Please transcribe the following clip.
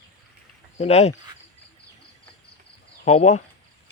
เป็นไง เข้าบ่